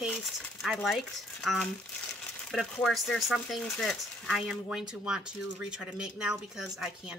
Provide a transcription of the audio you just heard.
Taste I liked. But of course, there's some things that I am going to want to retry to make now because I can't.